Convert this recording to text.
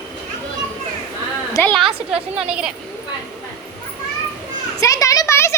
இதான் லாஸ்ட் ட்ரெஸ்ன்னு நினைக்கிறேன். சரி தனு, பாய்.